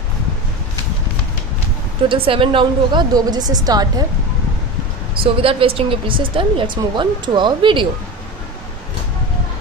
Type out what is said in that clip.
Total 7 round होगा, 2 बजे से start है। So without wasting your precious time, let's move on to our video.